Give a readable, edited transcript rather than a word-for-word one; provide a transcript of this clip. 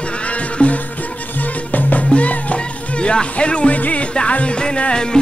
يا حلو جيت عندنا من.